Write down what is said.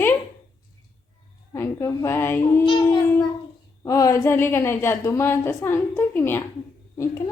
अगं बाई, हो झाली का नाही जादू? मग आता सांगतो की मी. इकडं.